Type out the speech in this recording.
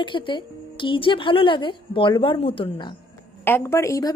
খেতে কী যে ভালো লাগে বলবার মতন না। একবার এইভাবে।